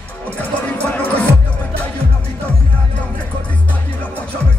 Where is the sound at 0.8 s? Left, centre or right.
Left.